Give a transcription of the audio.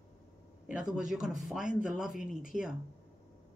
In other words, you're going to find the love you need here.